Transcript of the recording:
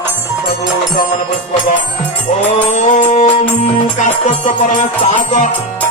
সদোষমন পুষ্পক। ওম Kashyap পরমেস্তাত।